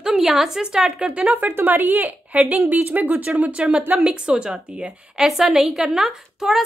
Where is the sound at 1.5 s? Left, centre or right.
Right.